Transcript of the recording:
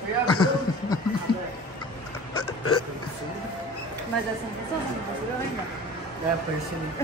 Mas essa sensação, você não percebeu ainda? É, percebi.